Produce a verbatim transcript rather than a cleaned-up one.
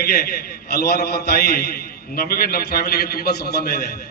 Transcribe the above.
ಹಾಗೆ ಅಲ್ವಾರಮ್ಮ ತಾಯಿ ನಮಗೆ, ನಮ್ಮ ಫ್ಯಾಮಿಲಿಗೆ ತುಂಬಾ ಸಂಬಂಧ ಇದೆ.